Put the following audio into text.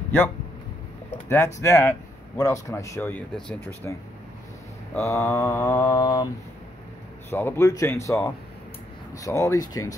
Yep, that's that. What else can I show you that's interesting? Saw the blue chainsaw. You saw all these chainsaws.